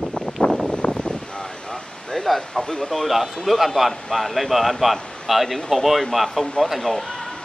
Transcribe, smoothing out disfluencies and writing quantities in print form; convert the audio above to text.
Rồi, đó. Đấy là học viên của tôi đã xuống nước an toàn và lên bờ an toàn ở những hồ bơi mà không có thành hồ.